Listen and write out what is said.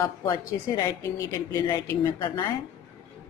आपको अच्छे से writing, neat and clean writing में करना है।